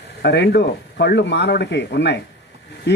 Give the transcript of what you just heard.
రెండు కళ్ళు మానవుడికి ఉన్నాయి. ఈ